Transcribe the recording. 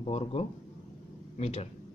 বর্গ মিটার।